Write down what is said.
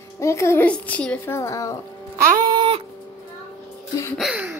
Look at his teeth fell out. Ah!